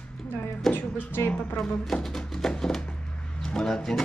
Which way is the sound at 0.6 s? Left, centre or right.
Centre.